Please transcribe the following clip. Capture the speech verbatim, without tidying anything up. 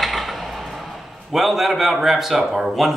Well, that about wraps up our one.